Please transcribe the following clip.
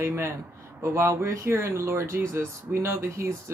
Amen. But while we're here in the Lord Jesus, we know that He's